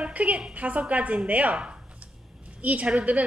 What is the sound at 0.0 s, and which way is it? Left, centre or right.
A woman's voice, right.